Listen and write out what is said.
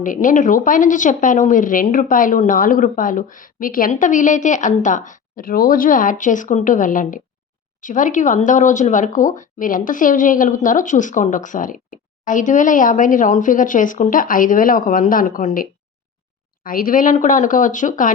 నేను రూపాయి నుంచి చెప్పాను, మీరు 2 రూపాయలు, 4 రూపాయలు, మీకు ఎంత వీలైతే అంత రోజు యాడ్ చేసుకుంటూ వెళ్ళండి. చివరికి 100 రోజుల వరకు మీరు ఎంత సేవ్ చేయగలుగుతున్నారో చూసుకోండి ఒకసారి. 5050ని రౌండ్ ఫిగర్ చేసుకుంటే 5100 అనుకోండి. 5000 అని కూడా అనుకోవచ్చు, కానీ.